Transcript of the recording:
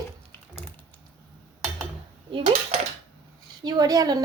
ఇవి ఈ వడియాలు.